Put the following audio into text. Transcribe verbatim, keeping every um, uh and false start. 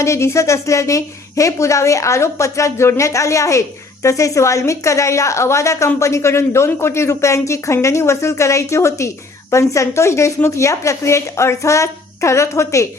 दिसत असल्याने हे पुरावे आरोपपत्रात जोडण्यात आले आहेत. तसेच वाल्मिक कराडला अवादा कंपनीकडून दोन कोटी रुपयांची खंडणी वसूल करायची होती, पण संतोष देशमुख या प्रक्रियेत अडथळा ठरत होते.